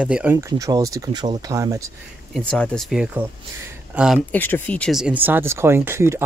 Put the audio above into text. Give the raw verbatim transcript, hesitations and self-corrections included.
Have their own controls to control the climate inside this vehicle. Um, extra features inside this car include